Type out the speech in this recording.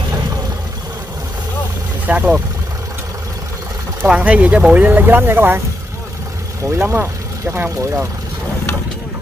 Sát luôn. Các bạn thấy gì chứ bụi dữ lắm nha các bạn. Bụi lắm á, chứ không phải không bụi đâu.